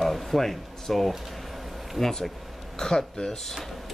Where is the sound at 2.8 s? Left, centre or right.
Left.